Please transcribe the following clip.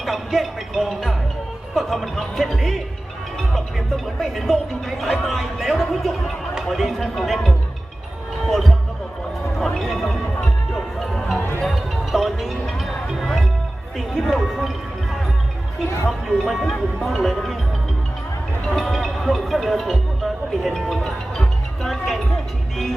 กำแย่งไปครองได้ ก็ถ้ามันทำเช่นนี้ ก็เปรียบเสมือนไม่เห็นโลกอยู่ในสายตาอีกแล้วนะพุทธเจ้าค่ะ ขอเดชะทรงได้โปรดโปรดฟังกระหม่อมหมอฉันก่อนนี้นะครับพระองค์ท่านตอนนี้ สิ่งที่พระองค์ท่านที่ทำอยู่มันไม่ถูกต้องเลยนะพี่ พระองค์ท่านเลอโสพูดมาก็มีเหตุผล การแข่งแย่งชิงดี